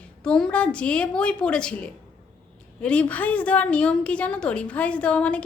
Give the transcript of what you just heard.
তোমরা যে বই পড়েছিলে, রিভাইজ দেওয়ার নিয়ম কি জানো তো? রিভাইজ দেওয়া মানে কি?